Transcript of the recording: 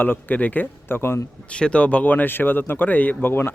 বালককে রেখে। তখন সে তো ভগবানের সেবা যত্ন করে, এই ভগবান।